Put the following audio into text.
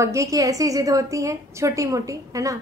बग्गे की ऐसी जिद होती है छोटी मोटी, है ना।